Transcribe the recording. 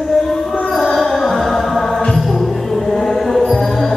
มา